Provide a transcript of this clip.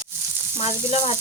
মাছগুলো।